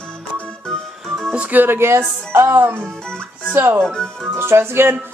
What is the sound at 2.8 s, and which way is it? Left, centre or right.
Speech, centre.